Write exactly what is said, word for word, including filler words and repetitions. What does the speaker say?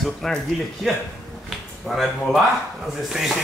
Outro narguilé aqui, ó. Para bolar as essências.